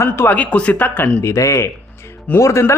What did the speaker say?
ಹಂತವಾಗಿ ಕುಸಿತ ಕಂಡಿದೆ. 3 ದಿನದಲ್ಲಿ.